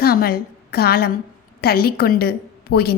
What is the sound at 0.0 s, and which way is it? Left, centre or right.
A woman's voice, left.